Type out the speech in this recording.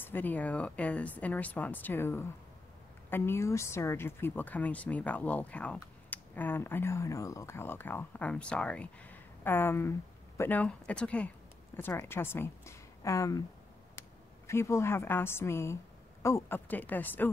Video is in response to a new surge of people coming to me about lolcow. And I know, lolcow, I'm sorry. But no, it's okay. It's all right, trust me. People have asked me, oh, update this. Oh,